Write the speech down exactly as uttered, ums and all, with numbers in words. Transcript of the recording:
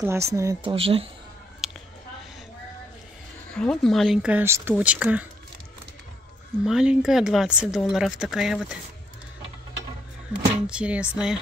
Классная тоже. А вот маленькая штучка. Маленькая, двадцать долларов такая вот. Это интересная.